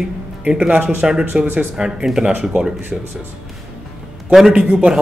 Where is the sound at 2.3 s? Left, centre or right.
Right.